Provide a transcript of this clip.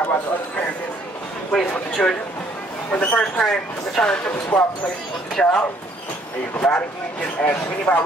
While the other parent is waiting with the children. When the first parent returns to the swap places with the child, and you go right again, just ask anybody.